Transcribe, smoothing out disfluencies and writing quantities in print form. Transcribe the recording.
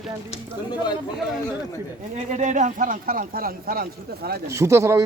এটা এটা ছাড়ান ছাড়ান ছাড়ান ছাড়ান, সুতা ছাড়াই দেন। সুতা ছাড়া।